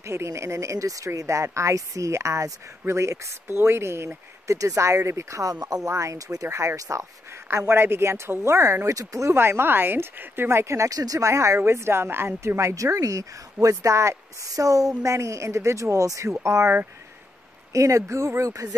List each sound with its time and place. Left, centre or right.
0.0 s speech: right
5.9 s speech: right
7.4 s speech: right
8.8 s speech: right
9.3 s speech: right
10.9 s speech: right
12.5 s speech: right
17.7 s speech: right